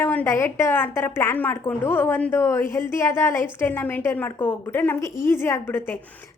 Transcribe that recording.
ಒಂದು ಡಯಟ್ ಆ ಥರ ಪ್ಲ್ಯಾನ್ ಮಾಡಿಕೊಂಡು ಒಂದು ಹೆಲ್ದಿಯಾದ ಲೈಫ್ ಸ್ಟೈಲ್ನ ಮೇಂಟೈನ್ ಮಾಡ್ಕೊ ಹೋಗ್ಬಿಟ್ರೆ ನಮಗೆ ಈಸಿ ಆಗಿಬಿಡುತ್ತೆ.